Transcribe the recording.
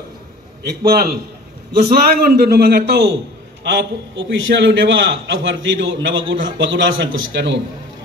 Iqbal, enggu su langun den nu manga taw a opisyal nu nia ba a partido na bagudasan ku sekanu.